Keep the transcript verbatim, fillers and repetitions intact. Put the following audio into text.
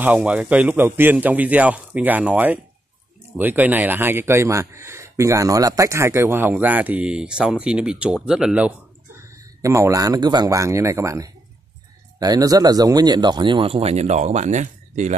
Hồng và cái cây lúc đầu tiên trong video Vinh Gà nói với cây này là hai cái cây mà Vinh Gà nói là tách hai cây hoa hồng ra thì sau khi nó bị chột rất là lâu, cái màu lá nó cứ vàng vàng như này các bạn này. Đấy, nó rất là giống với nhện đỏ nhưng mà không phải nhện đỏ các bạn nhé. Thì là